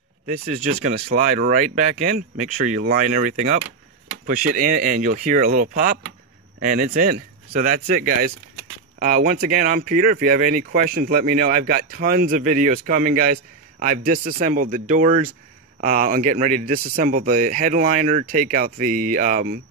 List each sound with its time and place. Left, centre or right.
0.3 s speech: right